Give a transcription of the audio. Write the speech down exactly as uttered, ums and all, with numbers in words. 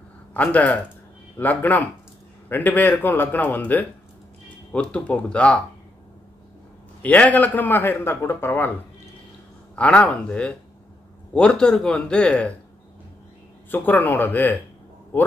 அந்த லக்னம் ரெண்டு பேருக்கும் லக்னம் வந்து ஒத்து போகுதா? ஏக லக்னமாக இருந்தால் கூட பரவாயில்ல. ஆனால் வந்து ஒருத்தருக்கு வந்து சுக்கிரனோடது,